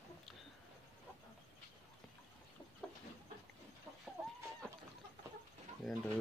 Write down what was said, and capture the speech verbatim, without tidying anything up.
And.